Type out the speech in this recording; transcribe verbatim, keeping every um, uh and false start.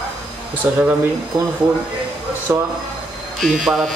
Você só joga mesmo quando for só limpar.